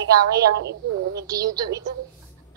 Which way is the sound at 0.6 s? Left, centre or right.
Right.